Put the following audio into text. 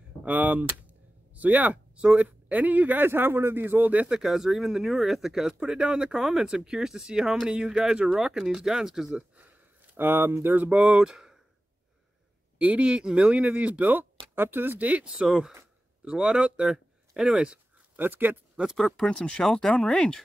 So yeah, so if any of you guys have one of these old Ithacas or even the newer Ithacas, put it down in the comments. I'm curious to see how many of you guys are rocking these guns, because there's about 88 million of these built up to this date, so there's a lot out there. Anyways, let's put some shells down range.